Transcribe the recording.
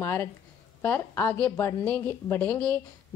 मार्ग पर आगे बढ़ेंगे।